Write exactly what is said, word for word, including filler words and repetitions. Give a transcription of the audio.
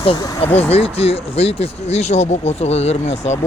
Або заїдьте, заїдьте з іншого боку цього Гермеса, або.